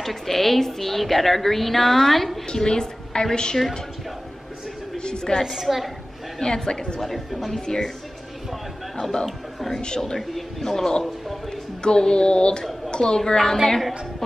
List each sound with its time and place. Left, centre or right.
0.0 s a woman's voice: centre
2.4 s a woman's voice: centre
4.9 s a sound: left
5.4 s a woman's voice: centre
6.4 s a woman's voice: centre
7.0 s a woman's voice: centre
7.6 s a man's voice: centre
9.2 s a man's voice: centre
9.8 s a woman's voice: centre
10.1 s a man's voice: centre